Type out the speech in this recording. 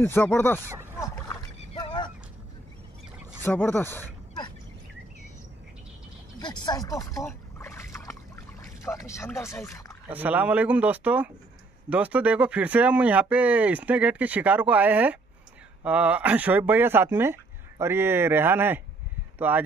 ज़बरदस्त ज़बरदस्त big size दोस्तों, काफी शानदार साइज है। अस्सलाम वालेकुम दोस्तों। दोस्तों देखो फिर से हम यहाँ पे स्नेक हेड के शिकार को आए हैं। शोएब भैया साथ में और ये रेहान है। तो आज।